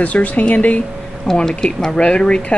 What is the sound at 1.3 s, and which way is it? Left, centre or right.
Speech, centre.